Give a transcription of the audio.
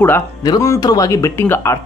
ಕೂಡ ನಿರಂತರವಾಗಿ ಬೆಟ್ಟಿಂಗ್.